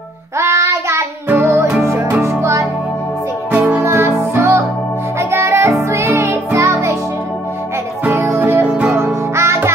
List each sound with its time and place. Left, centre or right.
0.4 s music: right
2.2 s music: right
3.8 s music: right
8.2 s music: right